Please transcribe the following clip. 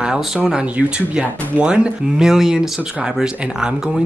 Milestone on YouTube yet. 1 million subscribers, and I'm going